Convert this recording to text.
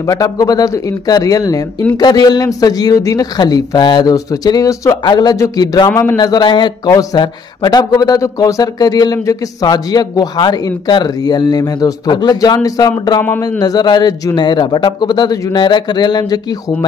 But आपको बता दूं इनका रियल नेम सजीरुद्दीन खलीफा है दोस्तों। चलिए दोस्तों अगला जो कि ड्रामा में नजर आए हैं कौसर। बट आपको बता दूं कौसर का रियल नेम जो कि साजिया गुहार इनका रियल नेम है दोस्तों। अगला जान निसार ड्रामा में नजर आ रहे जुनैरा। बट आपको बता दूं जुनैरा का रियल नेम जो कि